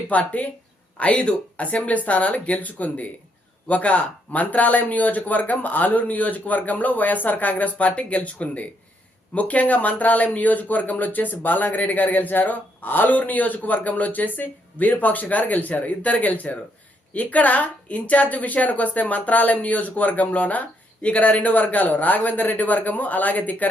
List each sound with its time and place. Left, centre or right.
0.1 s speech: left